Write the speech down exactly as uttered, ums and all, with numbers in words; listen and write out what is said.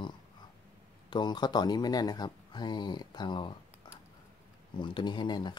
ตรงข้อต่อนี้ไม่แน่นนะครับให้ทางเรา หมุนตัวนี้ให้แน่นนะ